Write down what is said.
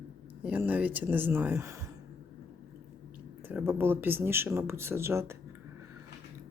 Я навіть і не знаю. Треба було пізніше, мабуть, саджати.